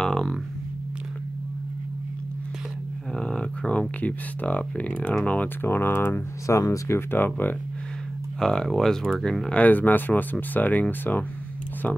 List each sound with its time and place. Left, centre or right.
0.0 s a sound: centre
3.2 s a sound: centre
4.0 s speech: centre
6.4 s speech: left
8.4 s speech: centre
9.6 s speech: left